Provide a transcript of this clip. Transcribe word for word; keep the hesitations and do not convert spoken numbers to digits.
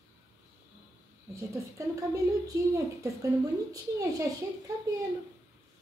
Eu já tô ficando cabeludinha aqui, tô ficando bonitinha, já cheia de cabelo.